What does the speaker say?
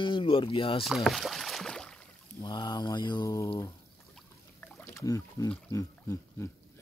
Luar biasa. Mama yo.